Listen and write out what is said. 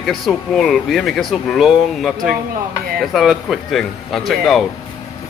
Make it soak more, we make it soak long, nothing. Long, long, yeah. That's a little quick thing. And check that out.